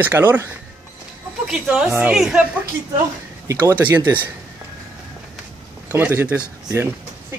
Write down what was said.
¿Es calor? Un poquito, sí, un poquito. ¿Y cómo te sientes? ¿Cómo te sientes? Bien.